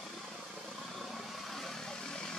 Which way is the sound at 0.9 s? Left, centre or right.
Centre.